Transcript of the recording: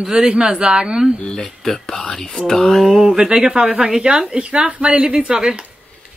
Würde ich mal sagen. Let the party start. Oh, mit welcher Farbe fange ich an? Ich mach meine Lieblingsfarbe.